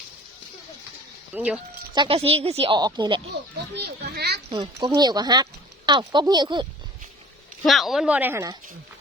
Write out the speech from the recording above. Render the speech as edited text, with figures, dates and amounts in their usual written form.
ຢູ່ ສັງກະສີຄືຊິອອກນີ້ແຫຼະ. ໂອ້ ກົກງິ້ວກໍຫັກ. ກົກງິ້ວກໍຫັກ. ເອົ້າ ກົກງິ້ວຄືເຫງົາມັນບໍ່ໄດ້ຫັ້ນນະ.